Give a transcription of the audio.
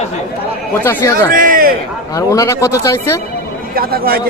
85,000। আর ওনারা কত চাইছে?